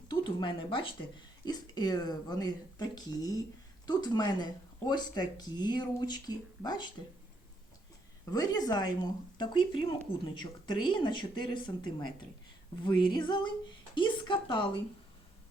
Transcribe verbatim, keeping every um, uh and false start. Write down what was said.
Тут у мене, бачите, вони такі. Тут в мене ось такі ручки, бачите? Вирізаємо такий прямокутничок три на чотири сантиметри. Вирізали і скатали.